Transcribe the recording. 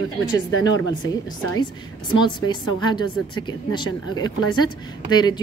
Which is the normal size, small space. So how does the technician equalize it? They reduce.